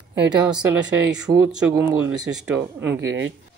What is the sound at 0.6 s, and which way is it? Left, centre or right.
Speech, centre.